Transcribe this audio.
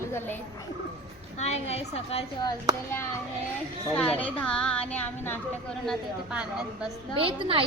Hi guys, सकाळचे वाजलेले आहे 10:30 आणि आम्ही नाश्ता करून आता इथे पाण्यात बसलो. बेत नाही.